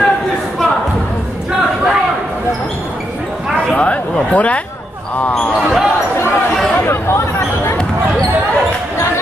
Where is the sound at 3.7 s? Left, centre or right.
Left.